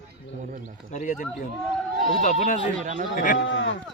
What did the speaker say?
মারিয়া champion. ও বাবু না।